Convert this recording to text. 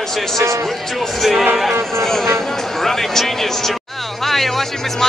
Process has whipped off the running genius. Oh, hi, you're watching Miss.